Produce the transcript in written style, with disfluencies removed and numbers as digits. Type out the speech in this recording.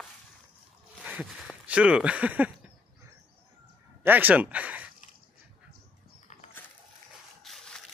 शुरू। एक्शन।